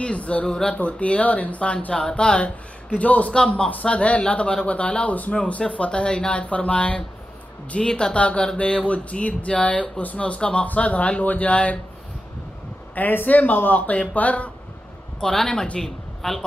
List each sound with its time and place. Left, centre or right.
0.0 s a man's voice: left
1.9 s speech: left
2.9 s speech: left
3.3 s speech: left
5.6 s speech: left
7.8 s speech: left
13.1 s a man's voice: left
15.3 s speech: centre
15.8 s speech: centre